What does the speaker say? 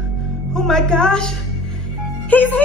Oh my gosh. He's here.